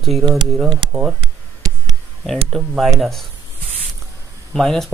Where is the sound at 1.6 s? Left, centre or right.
Right.